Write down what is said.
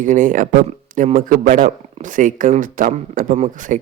അപ്പം നമുക്ക് ഇവിടെ സൈക്കിൾ നിർത്താം. അപ്പം നമുക്ക്.